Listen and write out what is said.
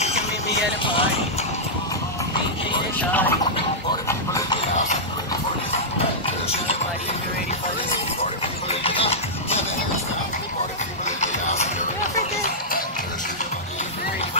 You can meet me at a party. Meet me at a party. Party if you're ready for this.